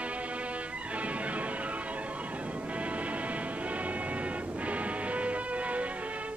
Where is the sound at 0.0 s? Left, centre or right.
Right.